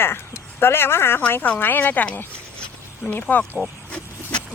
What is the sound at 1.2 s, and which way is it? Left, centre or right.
Speech, left.